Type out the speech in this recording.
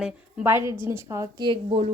বাইরের জিনিস খাওয়া, কেক বলুন।